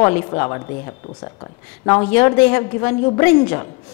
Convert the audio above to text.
Cauliflower they have to circle. Now here they have given you brinjal.